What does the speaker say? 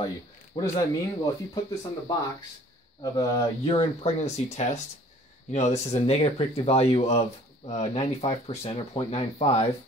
What does that mean? Well, if you put this on the box of a urine pregnancy test, you know, this is a negative predictive value of 95% or 0.95.